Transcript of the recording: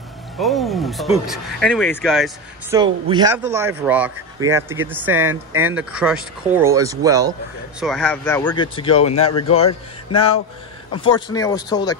Oh, spooked. Anyways, guys, so we have the live rock. We have to get the sand and the crushed coral as well. So I have that. We're good to go in that regard. Now, unfortunately, I was told I